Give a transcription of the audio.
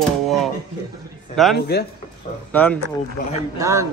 Wow, done हो गया, done. ओ भाई। डन।